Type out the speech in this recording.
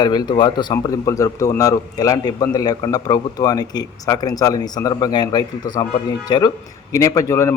వెళ్తూ వారితో సంప్రదింపులు జరుపుతూ ఉన్నారు. ఎలాంటి ఇబ్బందులు లేకుండా ప్రభుత్వానికి సహకరించాలని ఈ సందర్భంగా ఆయన రైతులతో సంప్రదించారు. ఈ నేపథ్యంలోనే.